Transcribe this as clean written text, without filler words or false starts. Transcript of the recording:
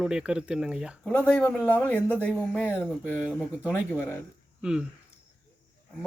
உங்களுடைய கருத்து என்னங்க ஐயா? குலதெய்வம் இல்லாமல் எந்த தெய்வமுமே நமக்கு துணைக்கு வராது. ம்.